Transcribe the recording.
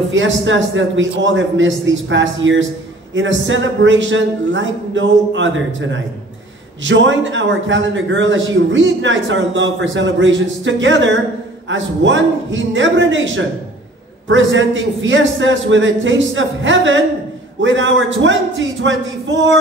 Fiestas that we all have missed these past years in a celebration like no other tonight. Join our calendar girl as she reignites our love for celebrations together as one Ginebra Nation, presenting Fiestas with a taste of heaven with our 2024.